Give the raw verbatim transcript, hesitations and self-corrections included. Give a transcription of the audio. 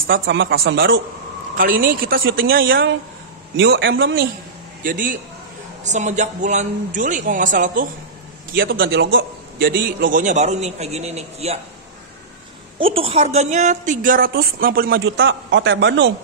Start sama klakson baru. Kali ini kita syutingnya yang new emblem nih. Jadi semenjak bulan Juli kalau nggak salah tuh Kia tuh ganti logo. Jadi logonya baru nih kayak gini nih Kia. Untuk harganya tiga ratus enam puluh lima juta O T R Bandung.